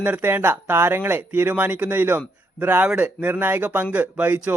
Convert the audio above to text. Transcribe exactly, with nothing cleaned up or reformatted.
നിലനിർത്തേണ്ട താരങ്ങളെ തീരുമാനിക്കുന്നതിലും ദ്രാവിഡ് നിർണായക പങ്ക് വഹിച്ചു.